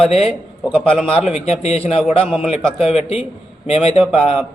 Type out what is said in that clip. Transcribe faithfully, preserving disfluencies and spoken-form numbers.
పదే ఒక పలుమార్లు విజ్ఞప్తి చేసినా కూడా మమ్మల్ని పక్కకు పెట్టి మేమైతే.